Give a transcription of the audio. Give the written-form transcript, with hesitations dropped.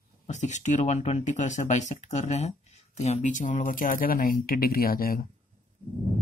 और 60 और 120 को ऐसे बाइसेक्ट कर रहे हैं तो यहाँ बीच में हम लोग का क्या आ जाएगा, 90 डिग्री आ जाएगा।